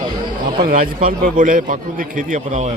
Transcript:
આપણ રાજ્યપાલ પણ બોલ્યા, પ્રાકૃતિક ખેતી અપનાવો.